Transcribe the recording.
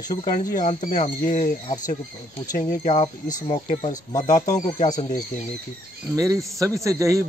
शुभकर्ण जी, अंत में हम ये आपसे पूछेंगे कि आप इस मौके पर मतदाताओं को क्या संदेश देंगे? कि मेरी सभी से यही